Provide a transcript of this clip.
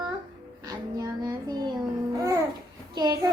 안녕하세요. 개구.